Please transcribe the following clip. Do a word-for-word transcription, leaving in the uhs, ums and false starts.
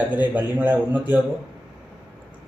ଆଗରେ ବାଲିମେଳା ଉନ୍ନତି ହେବ।